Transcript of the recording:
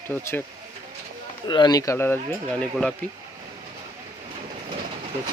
এটা হচ্ছে রানী কালার আসবে, রানী গোলাপি।